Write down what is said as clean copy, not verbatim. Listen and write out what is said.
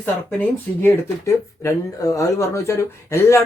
സർപ്പനെയും ശിഖയെ എടുത്തിട്ട് അത് പറഞ്ഞു വെച്ചാൽ എല്ലാ.